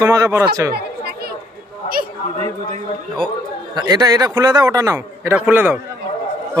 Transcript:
তোমাকে পড়াচ্ছ। ও, এটা খুলে দাও, ওটা নাও, এটা খুলে দাও।